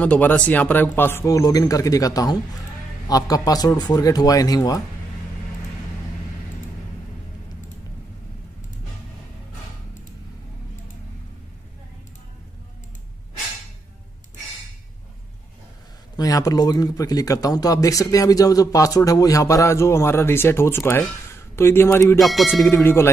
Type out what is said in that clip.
मैं दोबारा से यहाँ पर पासवर्ड को लॉगिन करके दिखाता हूँ, आपका पासवर्ड फॉरगेट हुआ या नहीं हुआ। मैं यहाँ पर लॉगिन पर क्लिक करता हूँ तो आप देख सकते हैं अभी जब जो पासवर्ड है वो यहाँ पर जो हमारा रीसेट हो चुका है। तो यदि हमारी वीडियो आपको अच्छी लगी तो वीडियो को लाइक।